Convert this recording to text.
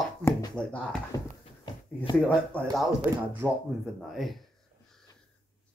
Move like that. You see, like that was like a drop move in that, eh?